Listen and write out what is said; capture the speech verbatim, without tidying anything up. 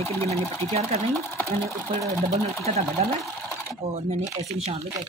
के लिए मैंने पट्टी तैयार कर रही हूँ। मैंने ऊपर डबल नलकी का धागा डाला है और मैंने ऐसे निशान लगाए।